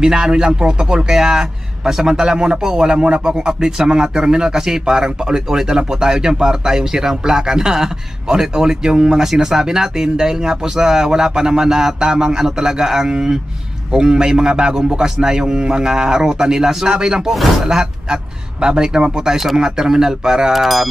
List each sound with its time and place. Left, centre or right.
0.0 s a man's voice: centre
20.5 s wind chime: centre